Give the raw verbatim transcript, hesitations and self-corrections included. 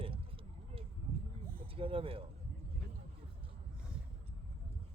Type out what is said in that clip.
어떻게 하냐면.